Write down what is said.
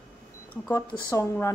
I've got the song running.